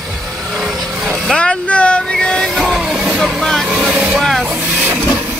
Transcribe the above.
Bela, amiguinho, puta de máquina do aço.